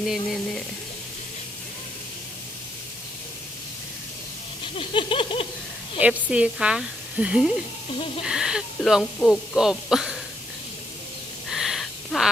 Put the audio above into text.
นี่นี่นี่ FC คะ หลวงปู่กบ พา